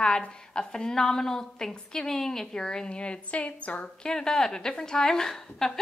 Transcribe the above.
Had a phenomenal Thanksgiving if you're in the United States or Canada at a different time.